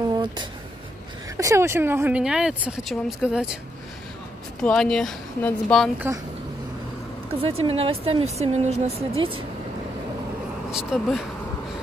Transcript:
Вот. Вообще очень много меняется, хочу вам сказать, в плане Нацбанка. За этими новостями всеми нужно следить, чтобы